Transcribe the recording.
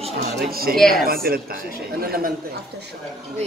Ah, nag-shake. Yes. Konti lang tayo. Ano naman to eh?